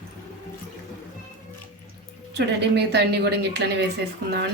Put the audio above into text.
చూడండి, మిగతా అన్నీ కూడా ఇట్లనే వేసేసుకుందామండి.